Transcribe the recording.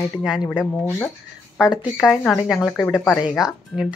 ഞാനിവിടെ 3 പടത്തിക്കായ എന്നാണ് ഞങ്ങളൊക്കെ ഇവിടെ പറയുക. ഇങ്ങനത്തെ.